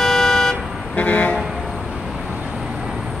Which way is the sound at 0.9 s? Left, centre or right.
Left.